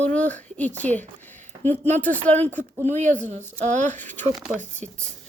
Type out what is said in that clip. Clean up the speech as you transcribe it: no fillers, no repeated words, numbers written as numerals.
Soru 2. Mıknatısların kutbunu yazınız. Ah, çok basit.